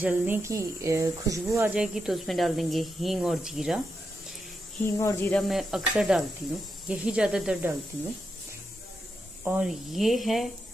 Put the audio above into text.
जलने की खुशबू आ जाएगी तो उसमें डाल देंगे हींग और जीरा। हींग और जीरा मैं अक्सर डालती हूँ, यही ज़्यादातर डालती हूँ। और ये है।